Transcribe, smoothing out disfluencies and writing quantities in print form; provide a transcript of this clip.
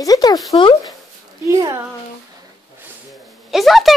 Is it their food? No. Is that their